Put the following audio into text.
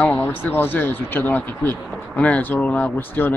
Ma queste cose succedono anche qui, non è solo una questione.